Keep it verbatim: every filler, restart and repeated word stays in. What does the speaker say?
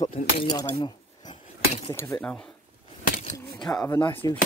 Up into the odd angle. I'm sick of it now. I can't have a nice view.